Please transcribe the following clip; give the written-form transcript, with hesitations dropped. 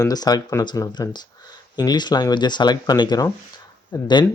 வந்து செலக்ட் பண்ண சொல்லுங்கள் ஃப்ரெண்ட்ஸ். இங்கிலீஷ் லாங்குவேஜை செலக்ட் பண்ணிக்கிறோம். தென்